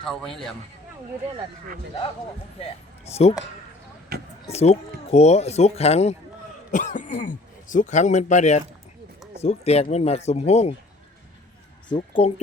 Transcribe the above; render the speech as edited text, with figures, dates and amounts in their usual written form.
เท่าไปเหลี่ยม สุก สุกโขสุกขัง สุกขังแม่นปลาแดก สุกแตกแม่นหมากสมโฮง สุกกง